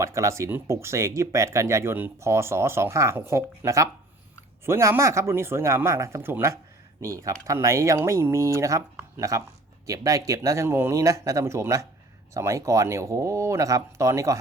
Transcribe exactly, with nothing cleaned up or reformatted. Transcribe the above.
หวัดกาฬสินธุ์ปลุกเสก ยี่สิบแปด กันยายน พศ สองห้าหกหก นะครับ สวยงามมากครับรุ่นนี้สวยงามมากนะท่านผู้ชมนะนี่ครับท่านไหนยังไม่มีนะครับนะครับ เก็บได้เก็บนะชั่วโมงนี้นะนะท่านผู้ชมนะ สมัยก่อนเนี่ยโอ้โหนะครับ ตอนนี้ก็